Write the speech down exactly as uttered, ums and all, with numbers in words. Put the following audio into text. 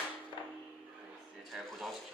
베이스에 잘 고정시켜.